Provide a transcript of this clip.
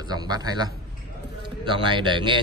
Dòng bass 25. Dòng này để nghe.